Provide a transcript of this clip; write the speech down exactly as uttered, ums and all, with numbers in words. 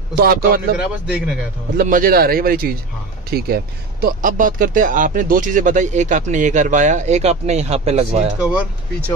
तो आपका मतलब बस देखने गया था, मतलब मजेदार है ये वाली चीज। हाँ। ठीक है, तो अब बात करते हैं, आपने दो चीजें बताई, एक आपने ये करवाया, एक आपने यहाँ पे लगवाया। सीट कवर पीछे।